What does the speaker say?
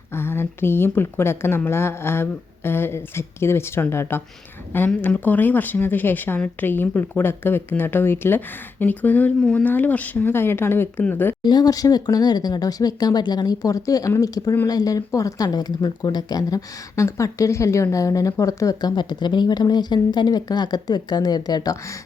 ട്രീയും പുൽക്കൂടൊക്കെ നമ്മൾ സെറ്റ് ചെയ്ത് വെച്ചിട്ടുണ്ട് കേട്ടോ. അങ്ങനെ നമ്മൾ കുറേ വർഷങ്ങൾക്ക് ശേഷമാണ് ട്രീയും പുൽക്കൂടൊക്കെ വെക്കുന്നത് കേട്ടോ വീട്ടിൽ. എനിക്ക് തോന്നുന്നു ഒരു 3-4 വർഷങ്ങൾ കഴിഞ്ഞിട്ടാണ് വെക്കുന്നത്. എല്ലാ വർഷവും വെക്കണമെന്ന് കരുതും കേട്ടോ, പക്ഷേ വെക്കാൻ പറ്റില്ല. കാരണം ഈ പുറത്ത് നമ്മൾ മിക്കപ്പോഴും നമ്മളെല്ലാവരും പുറത്താണ് വെക്കുന്നത് പുൽക്കൂടൊക്കെ. അന്നേരം നമുക്ക് പട്ടിയുടെ ശല്യം ഉണ്ടായതുകൊണ്ട് തന്നെ പുറത്ത് വെക്കാൻ പറ്റത്തില്ല. പിന്നെ ഇവിടെ നമ്മൾ വിചാരിച്ചു എന്തായാലും വെക്കുന്നത് അകത്ത് വെക്കാമെന്ന് കരുതി കേട്ടോ.